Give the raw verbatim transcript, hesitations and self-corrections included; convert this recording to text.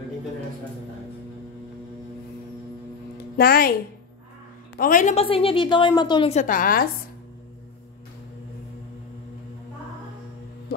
Dito na lang sila sa taas. Nay, okay lang ba sa inyo dito kayo matulog sa taas?